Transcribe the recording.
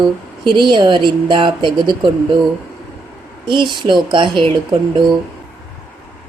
ಹಿರಿಯವರಿಂದ ತೆಗೆದುಕೊಂಡು ಈ ಶ್ಲೋಕ ಹೇಳಿಕೊಂಡು.